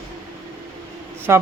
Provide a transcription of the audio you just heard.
সব।